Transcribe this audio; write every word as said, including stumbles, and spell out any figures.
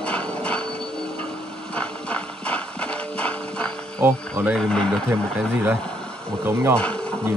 Ô, ở đây thì mình được thêm một cái gì đây? Một cống nhỏ. Nhìn.